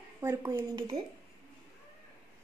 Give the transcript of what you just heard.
ورقو ཡ་ལིང་གི་དེ།